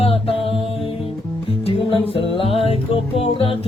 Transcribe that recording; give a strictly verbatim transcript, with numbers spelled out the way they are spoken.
ตาย ที่กำลังสลายก็เพราะรัก